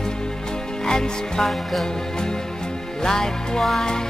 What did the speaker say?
And sparkle like wine.